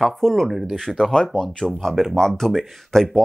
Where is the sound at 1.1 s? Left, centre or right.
Centre.